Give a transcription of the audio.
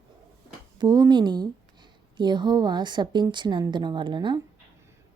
భూమిని యెహోవా శపించినందున వలన.